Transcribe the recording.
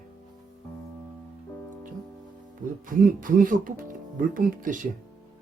그죠? 분수 물 뿜듯이.